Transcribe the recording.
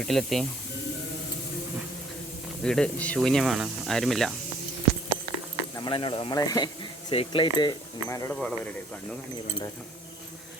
വീട്ടിലെത്തി. വീട് ശൂന്യമാണ്, ആരുമില്ല. നമ്മളെന്നോട് നമ്മളെ സൈക്കിളായിട്ട് ഉമ്മാരോട് പോകാനുള്ള പരിപാടി. കണ്ണു കാണിക്കുന്നുണ്ടായിരുന്നു.